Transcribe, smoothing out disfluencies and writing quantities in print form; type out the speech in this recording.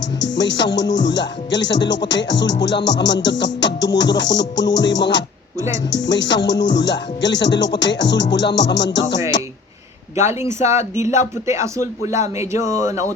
May isang manunula, galing sa dilaw puti, asul, pula, makamandag kapag dumudura, puno-puno na yung mga Ulit. May isang manunula, galing sa dilaw puti, asul, pula, makamandag kapag Okay. Galing sa dilaw, puti, asul, pula. Medyo.